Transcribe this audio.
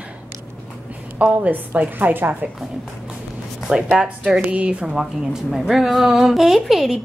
All this like high traffic clean. Like that's dirty from walking into my room. Hey, pretty.